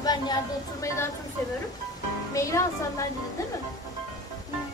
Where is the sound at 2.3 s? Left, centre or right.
Centre.